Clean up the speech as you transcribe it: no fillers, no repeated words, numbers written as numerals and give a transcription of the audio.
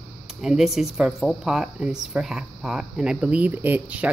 And this is for a full pot, and this is for half pot. And I believe it